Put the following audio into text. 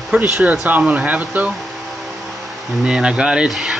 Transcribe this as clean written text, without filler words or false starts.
Pretty sure that's how I'm gonna have it though. And then I got it.